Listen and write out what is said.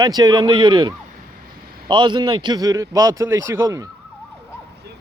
Ben çevremde görüyorum. Ağzından küfür, batıl eksik olmuyor.